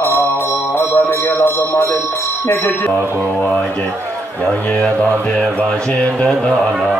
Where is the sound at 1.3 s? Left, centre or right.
Left.